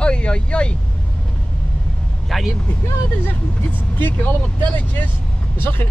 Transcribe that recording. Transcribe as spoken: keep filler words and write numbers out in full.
Oei, oei, oei. Ja, die, ja, dit is echt, dit is dik, allemaal telletjes. Er zat geen